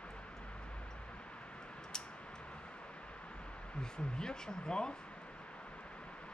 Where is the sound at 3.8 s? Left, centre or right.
Centre.